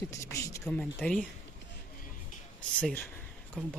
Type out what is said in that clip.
Пишіть коментарі. Сир, ковбаса.